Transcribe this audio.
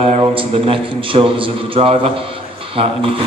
Onto the neck and shoulders of the driver, and you can